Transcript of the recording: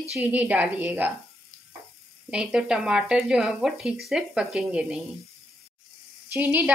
चीनी डालिएगा, नहीं तो टमाटर जो है वो ठीक से पकेंगे नहीं। चीनी।